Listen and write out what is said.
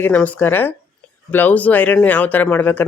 ನಮಸ್ಕಾರ. Blouse iron ಯಾವ ಥರ ಮಾಡ್ಬೇಕನ್ನೋದು.